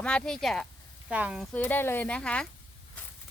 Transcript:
มารถที่จะสั่งซื้อได้เลยนะคะ